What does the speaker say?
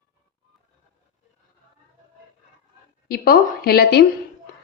இப்போது எல்லாத்தையும்